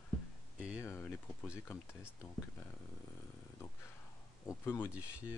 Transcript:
et les proposer comme test. Donc on peut modifier.